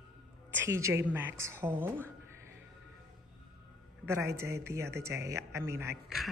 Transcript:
TJMaxx haul that I did the other day. I mean, I